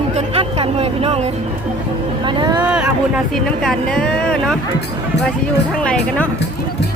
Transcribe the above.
จนอัดกันพ่อแม่พี่น้องเลย มาเด้อ เอาบุญเอาศีลนำกันเด้อเนาะ ว่าสิอยู่ทางไหนกันเนาะ.